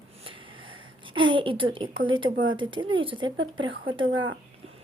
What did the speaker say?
І коли ти була дитиною, до тебе приходила.